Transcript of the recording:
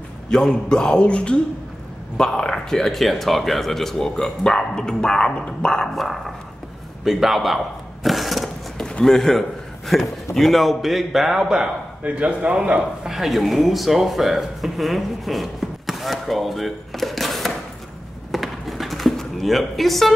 Young Bowsed? Bow. I can't talk, guys. I just woke up. Big Bow Bow. Man, you know Big Bow Bow. They just don't know how you move so fast. I called it. Yep. It's a